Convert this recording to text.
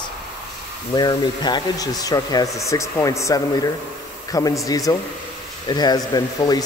Laramie package. This truck has a 6.7 liter Cummins diesel. It has been fully